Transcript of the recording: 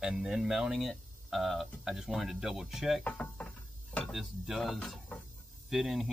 and then mounting it. I just wanted to double check that this does fit in